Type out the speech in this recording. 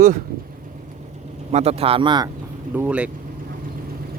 มาตรฐานมากดูเหล็ก